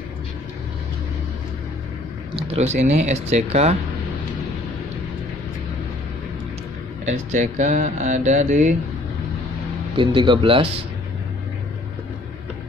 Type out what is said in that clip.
Terus ini SCK. SCK ada di pin 13.